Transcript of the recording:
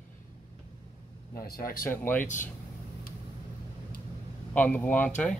Nice accent lights on the Volante.